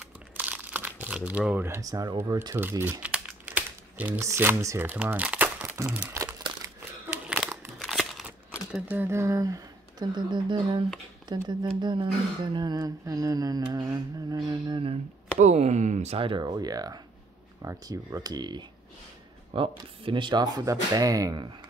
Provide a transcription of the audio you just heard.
For the road. It's not over till the thing sings here. Come on. Boom! Seider, oh yeah. Marquee rookie. Well, finished off with a bang.